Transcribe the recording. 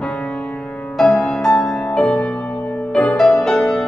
(no speech)